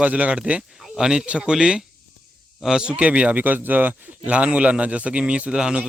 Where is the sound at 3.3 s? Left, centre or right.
Right; by 5.8 s centre.